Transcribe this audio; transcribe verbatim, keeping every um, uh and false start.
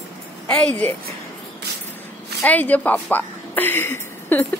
এই যে এই যে পাপা।